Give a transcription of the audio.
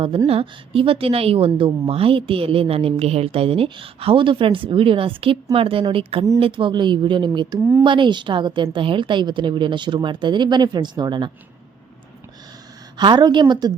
ಅನ್ನೋದನ್ನು ಇವತ್ತಿನ ಈ ಒಂದು ಮಾಹಿತಿಯಲ್ಲಿ ನಾನು ನಿಮಗೆ ಹೇಳ್ತಾ ಇದ್ದೀನಿ. ಹೌದು ಫ್ರೆಂಡ್ಸ್, ವಿಡಿಯೋನ ಸ್ಕಿಪ್ ಮಾಡದೆ ನೋಡಿ, ಖಂಡಿತವಾಗ್ಲೂ ಈ ವಿಡಿಯೋ ನಿಮಗೆ ತುಂಬಾ ಇಷ್ಟ ಆಗುತ್ತೆ ಅಂತ ಹೇಳ್ತಾ ಇವತ್ತಿನ ವಿಡಿಯೋನ ಶುರು ಮಾಡ್ತಾ ಇದ್ದೀನಿ. ಬನ್ನಿ ಫ್ರೆಂಡ್ಸ್, ನೋಡೋಣ. ಆರೋಗ್ಯ ಮತ್ತು